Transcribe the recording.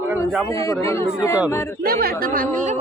যাবো কি করে? বেরিয়ে যেতে হবে।